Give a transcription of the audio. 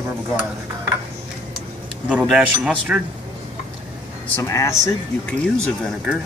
Of garlic. A little dash of mustard. Some acid. You can use a vinegar.